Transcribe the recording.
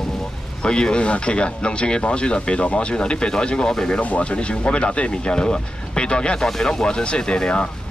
回去客啊，2000个帮我收来，白大帮我收来。你白大彼阵我白白拢无啊，剩你收，我欲内底物件就好啊。白大今大块拢无啊，剩细块尔。